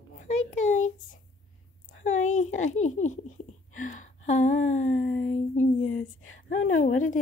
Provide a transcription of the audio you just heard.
Hi guys. Hi. Hi. Hi. Yes. I don't know what it